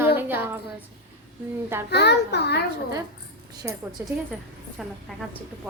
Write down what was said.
অনেক জামা কাপড় আছে। তারপর সাথে শেয়ার করছি, ঠিক আছে? চলো দেখাচ্ছি একটু পর।